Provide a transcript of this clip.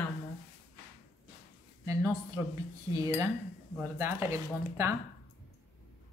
Nel nostro bicchiere, guardate che bontà.